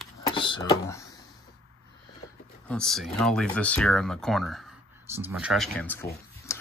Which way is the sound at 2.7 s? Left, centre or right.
Centre.